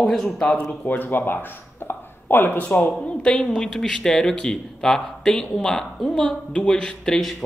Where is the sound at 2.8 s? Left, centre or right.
Centre.